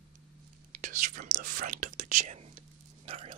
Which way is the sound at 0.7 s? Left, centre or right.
Right.